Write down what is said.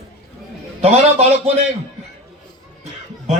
તમારા બાળકોને.